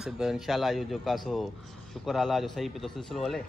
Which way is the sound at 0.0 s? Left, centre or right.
Centre.